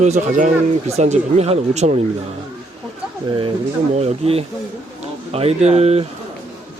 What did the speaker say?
에서 가장 비싼 제품이 한 5,000원입니다. 네, 그리고 뭐 여기 아이들.